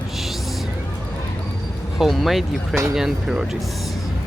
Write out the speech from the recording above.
Homemade Ukrainian pierogies.